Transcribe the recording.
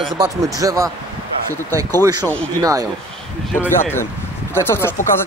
Zobaczmy, drzewa się tutaj kołyszą, uginają pod wiatrem. Tutaj co chcesz pokazać?